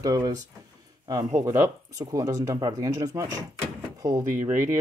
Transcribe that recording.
Though is hold it up so coolant doesn't dump out of the engine as much. Pull the radiator.